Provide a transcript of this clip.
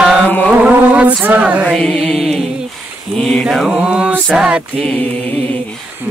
लामो छ है, हिँडौँ साथी।